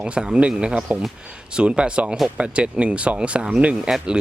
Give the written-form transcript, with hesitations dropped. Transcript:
1231 นะครับผม 0826871231 แอดหรือ